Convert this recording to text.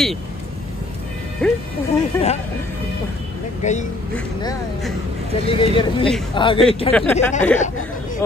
गई ना, चली गई गर्मी, आ गई ठंडी।